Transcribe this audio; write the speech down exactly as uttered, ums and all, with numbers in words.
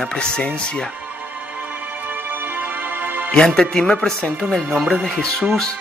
Presencia. Y ante ti me presento en el nombre de Jesús.